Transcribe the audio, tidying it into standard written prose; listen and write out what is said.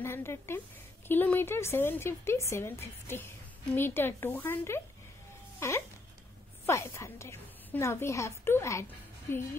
110, kilometer 750, 750, meter 200 and 500. Now we have to add.